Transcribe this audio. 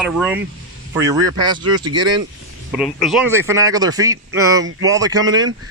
Lot of room for your rear passengers to get in, but as long as they finagle their feet while they're coming in,